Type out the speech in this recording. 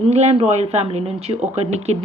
England royal family నుంచి ఒకరిని kidnap.